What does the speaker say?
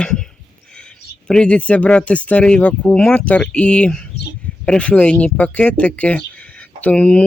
Прийдеться брати старий вакууматор і рифлені пакетики, тому.